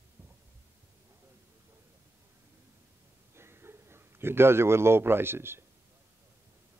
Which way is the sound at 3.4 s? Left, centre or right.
Right.